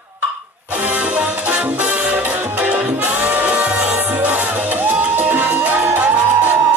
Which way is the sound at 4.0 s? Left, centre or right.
Right.